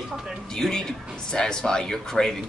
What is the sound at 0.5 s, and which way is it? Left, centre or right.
Speech, centre.